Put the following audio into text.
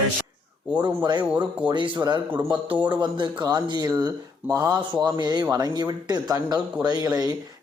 ஒரு முறை ஒரு கோடீஸ்வரர் குடும்பத்தோடு வந்து காஞ்சியில் மகா சுவாமியை வணங்கிவிட்டு தங்கள் குறைகளை